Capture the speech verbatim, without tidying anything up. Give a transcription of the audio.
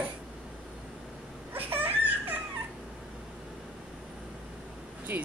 Jeez.